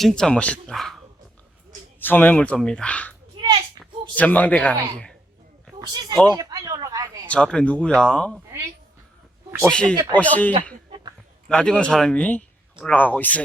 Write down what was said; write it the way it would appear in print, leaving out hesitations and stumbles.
진짜 멋있다. 소매물도입니다. 전망대 가는 길. 어? 저 앞에 누구야? 옷이 낯익은 사람이 올라가고 있어요.